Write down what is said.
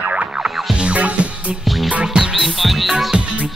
It's really 5 minutes.